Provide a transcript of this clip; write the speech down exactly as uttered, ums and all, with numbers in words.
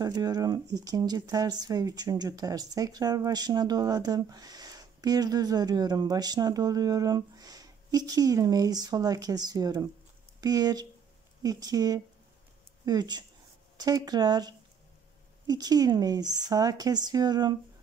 Örüyorum. İkinci ters ve üçüncü ters, tekrar başına doladım. Bir düz örüyorum, başına doluyorum. İki ilmeği sola kesiyorum. Bir, iki, üç. Tekrar iki ilmeği sağ kesiyorum.